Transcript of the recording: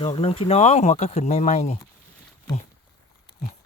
ดอกหนึ่งพี่น้อง หัวก็ขึ้นใหม่ๆ นี่ นี่ นี่